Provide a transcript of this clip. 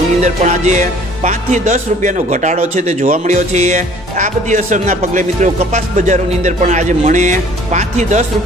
અંદર પણ આજે 5થી 10 રૂપિયાનો ઘટાડો છે તે જોવા મળ્યો છે. આ બધી અસરના પગલે મિત્રો, કપાસ બજારોની અંદર પણ આજે મણે 5થી 10 રૂપિયા.